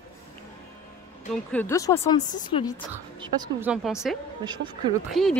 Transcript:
Donc 2,66 le litre. Je sais pas ce que vous en pensez, mais je trouve que le prix il